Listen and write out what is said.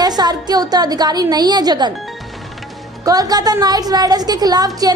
SR के उत्तराधिकारी नहीं है जगन। कोलकाता नाइट राइडर्स के खिलाफ।